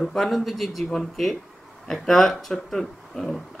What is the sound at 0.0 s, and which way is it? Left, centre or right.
Speech, centre.